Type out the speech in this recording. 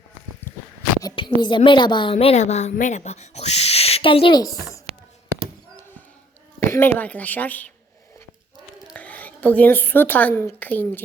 Hepinize merhaba, merhaba, merhaba. Hoş geldiniz. Merhaba arkadaşlar. Bugün su tankı.